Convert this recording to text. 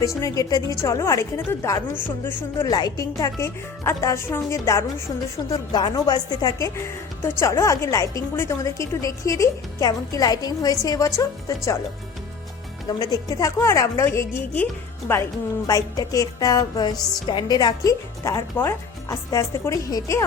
পেছনের গেটটা দিয়ে চলো। আর এখানে তো দারুণ সুন্দর সুন্দর লাইটিং থাকে, আর তার সঙ্গে দারুণ সুন্দর সুন্দর গানও বাজতে থাকে। তো চলো আগে লাইটিংগুলি তোমাদেরকে একটু দেখিয়ে দিই, কেমন কি লাইটিং হয়েছে এবছর। তো চলো তোমরা দেখতে থাকো, আর আমরাও এগিয়ে গিয়ে বাইকটাকে একটা স্ট্যান্ডে রাখি, তারপর আস্তে আস্তে করে হেঁটে।